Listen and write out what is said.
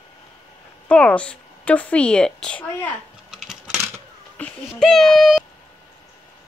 Boss, defeat. Oh yeah.